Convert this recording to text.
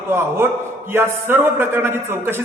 आहोत की या सर्व प्रकरणाची चौकशी.